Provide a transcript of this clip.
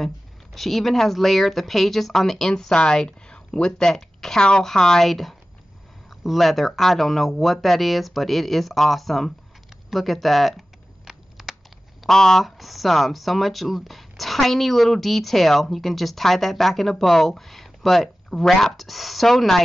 She even has layered the pages on the inside with that cowhide leather. I don't know what that is, but it is awesome. Look at that. Awesome. So much tiny little detail. You can just tie that back in a bow, but wrapped so nice.